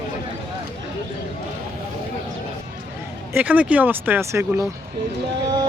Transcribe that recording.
এখানে কি অবস্থায় আছে এগুলো?